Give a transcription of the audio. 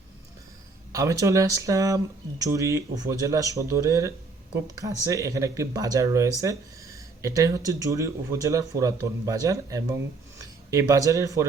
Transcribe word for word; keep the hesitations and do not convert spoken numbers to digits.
আমি চলে আসলাম জুড়ী উপজেলা সদরের খুব কাছে, এখানে একটি বাজার রয়েছে। এটাই হচ্ছে জুড়ী উপজেলার পুরাতন বাজার এবং এই বাজারের পরে।